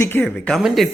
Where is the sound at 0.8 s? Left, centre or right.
Centre.